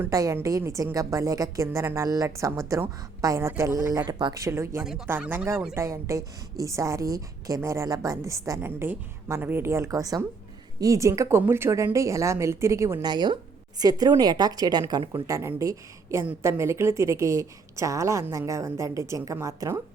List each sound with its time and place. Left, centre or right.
0.1 s a woman's voice: right
8.6 s a woman's voice: right
13.0 s a woman's voice: right
15.4 s a woman's voice: right